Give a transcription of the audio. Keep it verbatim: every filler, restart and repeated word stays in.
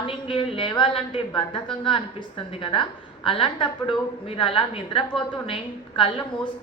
మార్నింగే లేవాలంటే బద్ధకంగా అనిపిస్తుంది కదా, అలాంటప్పుడు మీరు అలా నిద్రపోతూనే కళ్ళు మూసు.